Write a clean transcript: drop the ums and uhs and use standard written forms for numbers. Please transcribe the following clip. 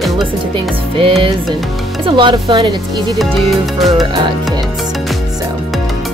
And listen to things fizz, and it's a lot of fun, and it's easy to do for kids. So.